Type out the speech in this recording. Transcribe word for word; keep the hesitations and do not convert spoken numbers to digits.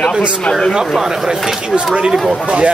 Been squaring up on it, but I think he was ready to go across. Yeah.